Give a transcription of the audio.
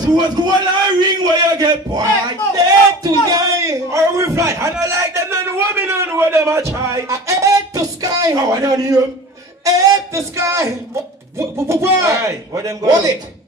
Was gold and ring where you get, boy. Head to sky. Or we fly. I don't like them, no know me, no know them a try. I head to sky. I want your name. Head to sky. Alright, what them go? Hold it.